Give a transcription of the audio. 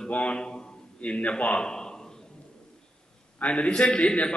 Born in Nepal. And recently, Nepal.